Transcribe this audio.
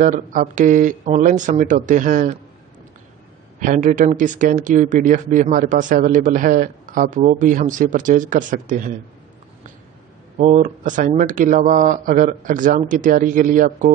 अगर आपके online submit होते हैं, हैंड रिटन की स्कैन की हुई PDF भी हमारे पास अवेलेबल है, आप वो भी हमसे परचेज कर सकते हैं। और असाइनमेंट के अलावा अगर एग्ज़ाम की तैयारी के लिए आपको।